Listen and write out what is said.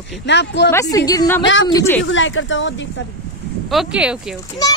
मैं आपको बस गिरना मत तुम नीचे। वीडियो को लाइक करता हूँ और देखता भी। Okay okay okay.